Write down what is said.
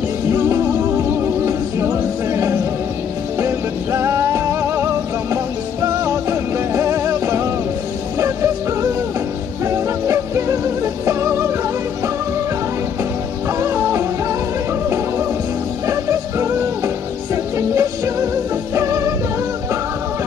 Lose yourself in the clouds, among the stars in the heavens. Let this groove build up your fuse. It's alright, alright, alright. Let this groove set in your shoes. Stand up.